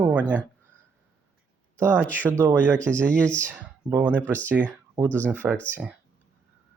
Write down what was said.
Та чудова якість яєць, бо вони прості у дезінфекції.